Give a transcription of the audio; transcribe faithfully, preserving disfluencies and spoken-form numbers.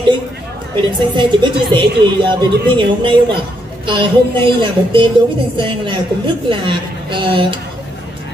Đi. Về điểm Sang Sang, chị có chia sẻ gì về điểm thi ngày hôm nay không ạ? À? À, hôm nay là một đêm đối với Sang Sang là cũng rất là uh,